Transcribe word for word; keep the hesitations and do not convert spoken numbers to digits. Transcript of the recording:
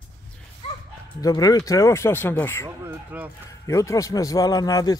Dobro jutro, evo što sam došao. Dobro jutro. Jutros me zvala Nadica.